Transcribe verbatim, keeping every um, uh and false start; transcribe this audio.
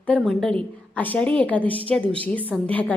तर मंडळी, आषाढी एकादशीच्या दिवशी संध्याकाळी.